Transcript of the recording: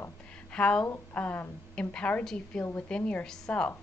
How empowered do you feel within yourself?